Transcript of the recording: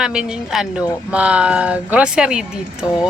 Namin yung ano, mag-grocery dito.